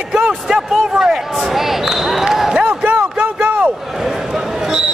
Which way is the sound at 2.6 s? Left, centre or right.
Right.